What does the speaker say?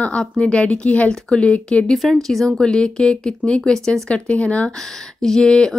अपने डैडी की हेल्थ को लेके, डिफरेंट चीज़ों को लेके कितने क्वेश्चंस करते हैं ना। ये।